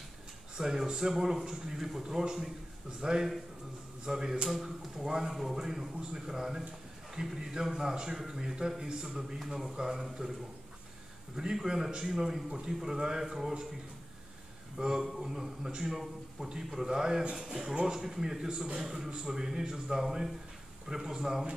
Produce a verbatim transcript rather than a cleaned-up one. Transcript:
Saj je vse bolj občutljivi potrošnik zdaj zavezan k kupovanju dobre in okusne hrane, ki pride od našega kmeta in se dobi na lokalnem trgu. Veliko je načinov in poti prodaje ekoloških, načinov poti prodaje. Ekološki kmetje so bili tudi v Sloveniji že zdavnaj prepoznavni.